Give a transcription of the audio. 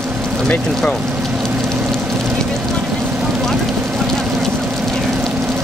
We're making foam. Do you really want to mix more water or do you want to have more soap in there?